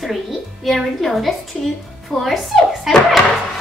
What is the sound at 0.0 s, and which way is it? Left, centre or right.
A woman's voice, centre.